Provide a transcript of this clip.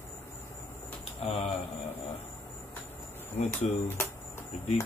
Went to the deep.